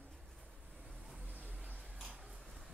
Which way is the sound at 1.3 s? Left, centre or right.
Right.